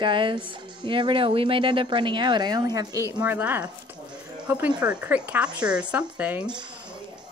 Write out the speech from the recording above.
Guys, you never know. We might end up running out. I only have 8 more left. Hoping for a crit capture or something.